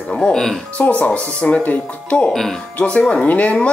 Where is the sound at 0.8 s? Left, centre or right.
Left.